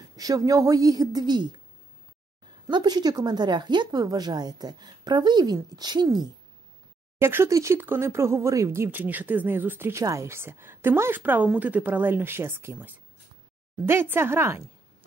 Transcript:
що в нього їх дві. Напишіть у коментарях, як ви вважаєте, правий він чи ні? Якщо ти чітко не проговорив дівчині, що ти з нею зустрічаєшся, ти маєш право мутити паралельно ще з кимось? Де ця грань?